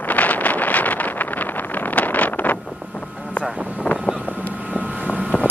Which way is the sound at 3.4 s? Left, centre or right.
Left.